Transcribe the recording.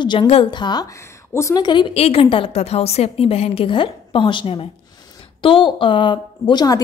जंगल था उसमें करीब 1 घंटा लगता था उससे अपनी बहन के घर पहुंचने में। तो वो चाहती